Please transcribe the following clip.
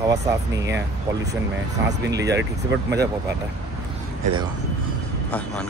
हवा साफ नहीं है, पॉल्यूशन में सांस भी नहीं ली जा रही ठीक से, बट मज़ा बहुत आता है। ये देखो आसमान।